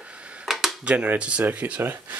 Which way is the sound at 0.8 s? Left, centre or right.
Centre.